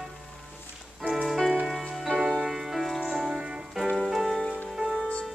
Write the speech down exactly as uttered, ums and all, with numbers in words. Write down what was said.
(no speech)